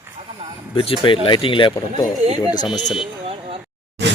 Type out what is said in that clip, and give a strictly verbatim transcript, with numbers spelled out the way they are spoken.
బ్రిడ్జిపై lighting లేకపోవడంతో ఇటువంటి సమస్యలు.